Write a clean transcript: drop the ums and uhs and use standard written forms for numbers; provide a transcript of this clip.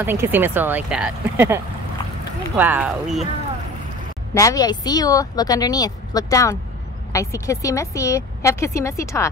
I think Kissy Missy will like that. Wow. Navi, I see you. Look underneath. Look down. I see Kissy Missy. Have Kissy Missy talk.